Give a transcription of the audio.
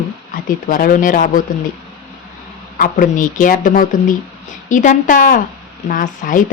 అతి త్వరలోనే రాబోతుంది. అప్పుడు నీకే అర్థమవుతుంది, ఇదంతా నా సాయి.